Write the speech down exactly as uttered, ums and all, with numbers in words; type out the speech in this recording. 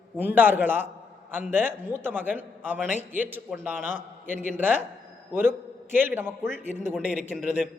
உண்டார்களா? அந்த மூத்த மகன் அவனை ஏற்றுக்கொண்டானா என்கின்ற ஒரு கேள்வி நமக்குள் இருந்து கொண்டே இருக்கின்றது.